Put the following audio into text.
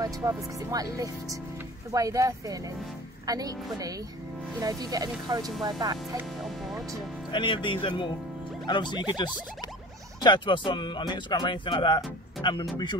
To others, because it might lift the way they're feeling. And equally, you know, if you get an encouraging word back, take it on board. Any of these and more. And obviously you could just chat to us on Instagram or anything like that, and we should.